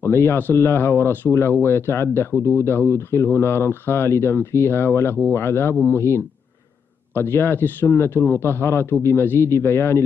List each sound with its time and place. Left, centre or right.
0.0 s speech: left